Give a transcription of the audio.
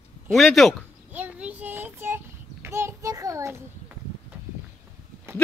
Wilentuk.